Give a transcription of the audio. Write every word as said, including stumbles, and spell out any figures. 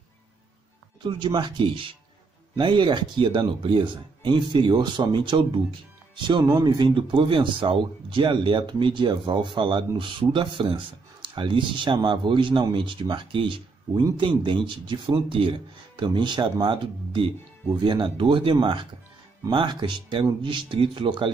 Título de Marquês. Na hierarquia da nobreza, é inferior somente ao duque. Seu nome vem do provençal, dialeto medieval falado no sul da França. Ali se chamava originalmente de marquês o intendente de fronteira, também chamado de governador de marca. Marcas eram distritos localizados.